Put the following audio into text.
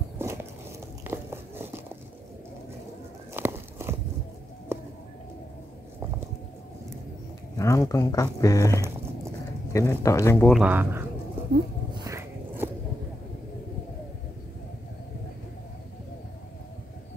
Nganteng kabeh. Kene tok sing pola.